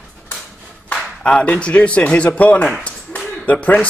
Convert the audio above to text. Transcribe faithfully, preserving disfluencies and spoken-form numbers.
And introducing his opponent, the Prince.